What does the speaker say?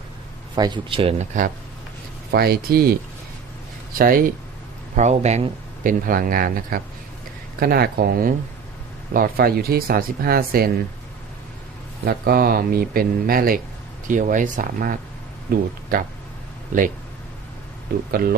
ไฟฉุกเฉินนะครับ ไฟที่ ใช้ power bank เป็นพลังงานนะครับ ขนาดของ หลอดไฟอยู่ที่ 35 เซน แล้วก็มีเป็นแม่เหล็กที่เอาไว้สามารถดูดกับ เหล็ก ดูดกับ